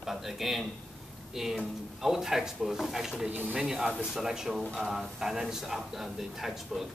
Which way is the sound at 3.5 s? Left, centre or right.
Centre.